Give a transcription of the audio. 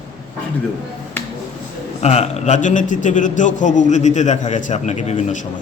চিঠি দেবো। রাজ্য নেতৃত্বের বিরুদ্ধেও ক্ষোভ উগরে দিতে দেখা গেছে আপনাকে বিভিন্ন সময়।